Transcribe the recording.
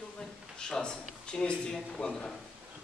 6. Cine este contra?